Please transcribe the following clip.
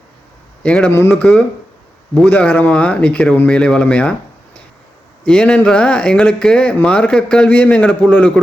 எங்களோட முன்னுக்கு பூதாகரமாக நிற்கிற உண்மையிலே வளமையாக. ஏனென்றால் எங்களுக்கு மார்க்க கல்வியும் எங்களோட புள்ளகளுக்கு.